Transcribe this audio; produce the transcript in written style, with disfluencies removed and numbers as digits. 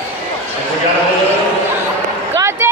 We got a hold of.